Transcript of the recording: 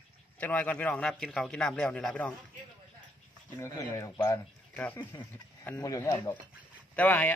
จักหน่อยก่อนพี่น้องนะครับ กินข้าวกินน้ำแล้วนี่ล่ะพี่น้อง กินกลางคืนเลยดอกปาน ครับ อัน บ่เหลือยามดอก แต่ว่าให้